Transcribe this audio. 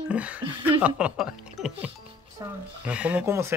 かわいい。この子も。